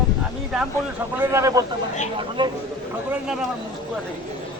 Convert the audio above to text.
আমি নাম বললে সকলের নামে বলতে পারছি না, আসলে সকলের নামে আমার মুখস্থ আছে।